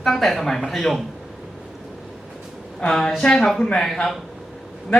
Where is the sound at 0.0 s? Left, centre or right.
Centre.